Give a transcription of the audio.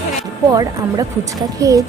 এরপর আমরা ফুচকা খেয়ে।